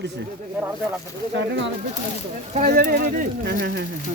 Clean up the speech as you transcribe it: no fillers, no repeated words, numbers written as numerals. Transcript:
দিছে।